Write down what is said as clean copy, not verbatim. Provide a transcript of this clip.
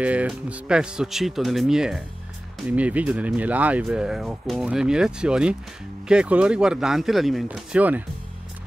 Spesso cito nei miei video, nelle mie live o nelle mie lezioni, che è quello riguardante l'alimentazione.